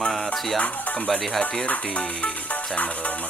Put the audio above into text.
Selamat siang, kembali hadir di channel.